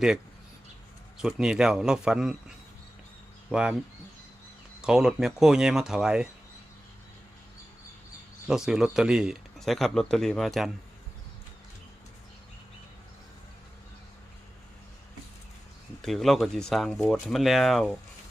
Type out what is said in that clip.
เลข ชุดนี้แล้ว ลาวฝัน ว่า เขารถแมคโครใหญ่มาถวาย ลาวซื้อลอตเตอรี่ ใส่ครับลอตเตอรี่พระอาจารย์ ถืกลาวก็สิสร้างโบสถ์ให้มันแล้ว